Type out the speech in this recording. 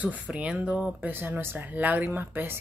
Sufriendo, pese a nuestras lágrimas, pese